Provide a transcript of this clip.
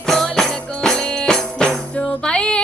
ಕೋಲಡ ಕೋಲೆ. ಮುದ್ದು.